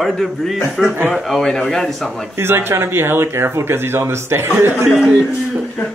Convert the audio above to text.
Hard to breathe for part. Oh wait, no, we got to do something like. He's like trying to be hella careful because he's on the stairs.